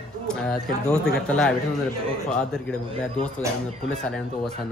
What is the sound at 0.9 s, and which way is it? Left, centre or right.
Speech, centre.